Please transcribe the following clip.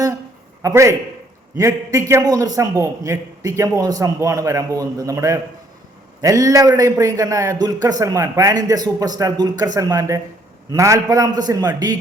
അപ്പോഴേ ഞെട്ടിക്കാൻ പോകുന്നൊരു സംഭവമാണ് വരാൻ പോകുന്നത്. നമ്മുടെ എല്ലാവരുടെയും പ്രിയങ്കരനായ Dulquer Salmaan, pan India super star Dulquer സൽമാന്റെ 40ാമത്തെ സിനിമ.